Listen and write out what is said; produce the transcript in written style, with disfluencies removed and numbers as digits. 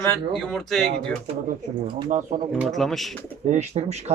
Hemen yumurtaya gidiyor. Sırada uçuruyor. Ondan sonra bunları Yumurtlamış. değiştirmiş.